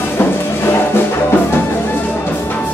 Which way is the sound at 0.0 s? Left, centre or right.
Left.